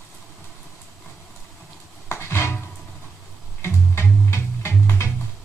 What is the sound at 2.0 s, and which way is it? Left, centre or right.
Music, left.